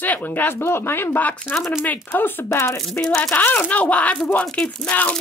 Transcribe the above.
When guys blow up my inbox, and I'm going to make posts about it and be like, I don't know why everyone keeps